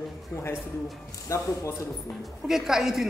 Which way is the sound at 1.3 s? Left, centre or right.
Left.